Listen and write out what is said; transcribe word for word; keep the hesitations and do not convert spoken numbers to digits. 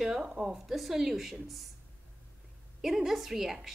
Of the solutions. In this reaction,